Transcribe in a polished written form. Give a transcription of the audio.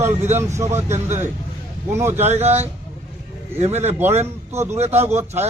বিধানসভা কেন্দ্রে কোনো জায়গায় এমএলএ বরেন তো দূরে থাক, ওর ছায়া।